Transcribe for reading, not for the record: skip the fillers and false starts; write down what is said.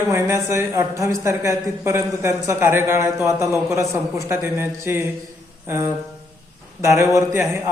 महिन्याचे 28 तारीख आहे तिथपर्यंत त्यांचा कार्यकाळ आहे, तो आता लवकरच संपुष्टात येण्याची धारेवरती आहे.